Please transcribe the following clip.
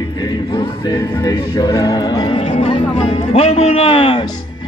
Quem você fez chorar. Vamos nós!